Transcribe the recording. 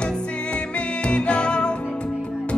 See me now.